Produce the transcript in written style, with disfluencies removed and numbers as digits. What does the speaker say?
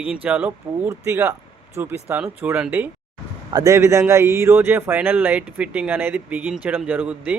బిగించాలో పూర్తిగా చూపిస్తాను, చూడండి. అదేవిధంగా ఈరోజే final light fitting అనేది బిగించడం జరుగుద్ది.